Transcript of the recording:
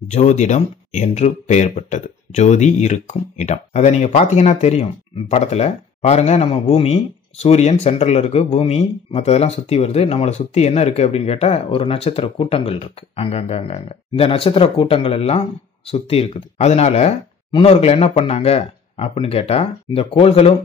ஜோதிடம் என்று பெயர் பெற்றது. ஜோதி இருக்கும் இடம். அதை நீங்க பாத்தீங்கன்னா தெரியும் படத்துல பாருங்க. நம்ம பூமி, சூரியன் சென்ட்ரல்ல இருக்கு, பூமி மற்றதெல்லாம் சுத்தி வருது. நம்மளை சுத்தி என்ன இருக்கு அப்படின்னு கேட்டா ஒரு நட்சத்திர கூட்டங்கள் இருக்கு அங்கங்க அங்கங்க. இந்த நட்சத்திர கூட்டங்கள் எல்லாம் சுத்தி இருக்குது. அதனால முன்னோர்கள் என்ன பண்ணாங்க அப்படின்னு கேட்டா, இந்த கோள்களும்